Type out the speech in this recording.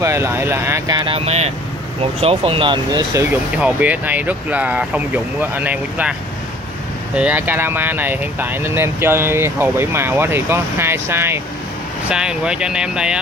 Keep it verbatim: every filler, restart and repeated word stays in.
Về lại là Akadama, một số phân nền để sử dụng cho hồ bê ét a rất là thông dụng của anh em của chúng ta. Thì Akadama này hiện tại anh em chơi hồ bảy màu thì có hai size. Size mình quay cho anh em đây.